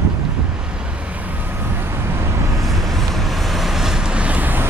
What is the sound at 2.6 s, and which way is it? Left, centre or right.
Vehicle, centre.